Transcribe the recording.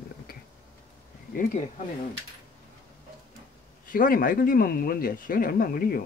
이렇게 하면은 시간이 많이 걸리면 모르는데 시간이 얼마 안 걸리죠.